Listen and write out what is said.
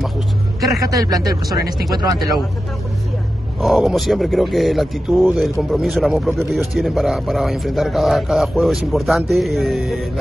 Más justo. ¿Qué rescata del plantel, profesor, en este encuentro ante la U? No, como siempre, creo que la actitud, el compromiso, el amor propio que ellos tienen para enfrentar cada juego es importante.